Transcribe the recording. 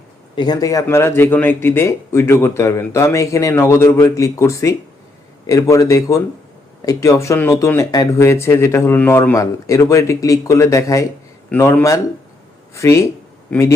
এখান থেকে আপনারা যে কোনো একটি দিয়ে উইথড্র করতে পারবেন। তো আমি এখানে নগদের উপরে ক্লিক করছি। এরপরে দেখুন একটি অপশন নতুন অ্যাড হয়েছে, যেটা হলো নর্মাল। এর উপরে এটি ক্লিক করলে দেখায় normal, free, medium.